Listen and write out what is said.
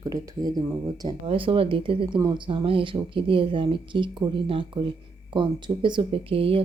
করে থুয়ে দিব, বুঝছেন। ভয়েস ওভার দিতে দিতে মোর জামাই এসে উকি দিয়ে যায় আমি কি করি না করি, কোন চুপে চুপে কে।